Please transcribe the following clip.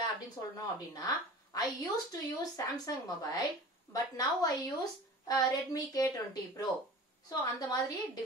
அப்படின்னு சொல்லணும் அப்படின்னா, I used to use Samsung mobile, but now I use Redmi K20 Pro. So அந்த மாதிரி.